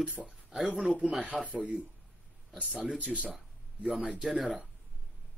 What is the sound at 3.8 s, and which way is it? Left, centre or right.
Speech, centre.